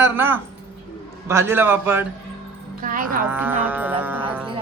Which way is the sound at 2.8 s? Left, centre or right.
Right.